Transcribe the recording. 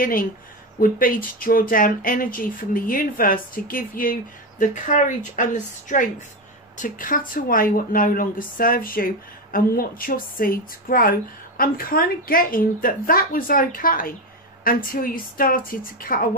Beginning would be to draw down energy from the universe to give you the courage and the strength to cut away what no longer serves you and watch your seeds grow. I'm kind of getting that that was okay until you started to cut away.